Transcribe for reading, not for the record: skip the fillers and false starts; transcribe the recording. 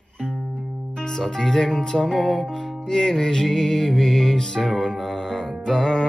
Sad idem tamo gdje ne živi se ona.